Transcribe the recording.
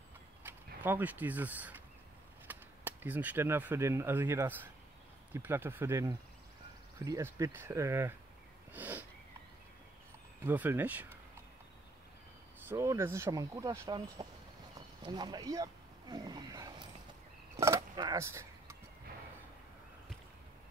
Brauche ich diesen Ständer für den, also hier die Platte für die Esbit Würfel nicht. So, das ist schon mal ein guter Stand. Dann haben wir hier erst.